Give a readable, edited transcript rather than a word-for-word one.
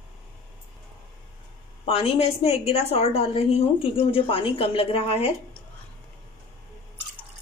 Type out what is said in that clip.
पानी मैं इसमें एक गिलास और डाल रही हूँ क्योंकि मुझे पानी कम लग रहा है।